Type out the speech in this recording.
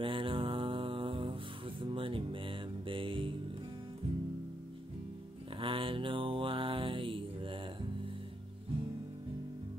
Ran off with the money man, baby. I know why you left.